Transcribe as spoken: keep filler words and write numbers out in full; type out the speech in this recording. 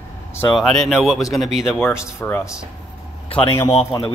So I didn't know what was gonna be the worst for us. Cutting them off on the